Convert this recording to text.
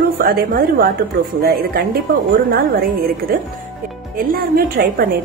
Proof, அதே மாதிரி water ப்ரூஃபுங்க. இது கண்டிப்பா ஒரு நாள் வரையும் இருக்குது. எல்லாருமே ட்ரை பண்ணிட்டு.